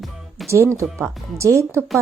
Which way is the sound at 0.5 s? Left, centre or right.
Right.